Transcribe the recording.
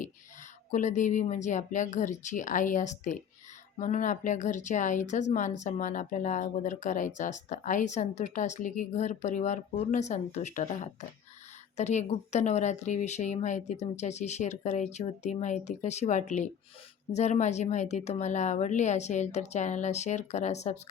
कुलदेवी म्हणजे आपल्या घरची आई असते, म्हणून आपल्या घरच्या आईचंच मानसन्मान आपल्याला अगोदर करायचं असतं. आई संतुष्ट असली की घर परिवार पूर्ण संतुष्ट राहतं. तर हे गुप्त नवरात्रीविषयी माहिती तुमच्याशी शेअर करायची होती. माहिती कशी वाटली? जर माझी माहिती तुम्हाला आवडली असेल तर चॅनलला शेअर करा, सबस्क्राईब.